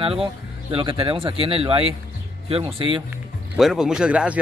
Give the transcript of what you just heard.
Algo de lo que tenemos aquí en el Valle, aquí Hermosillo. Bueno, pues muchas gracias.